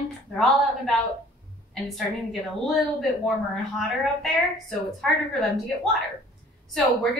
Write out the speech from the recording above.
They're all out and about, and it's starting to get a little bit warmer and hotter out there, so it's harder for them to get water. So we're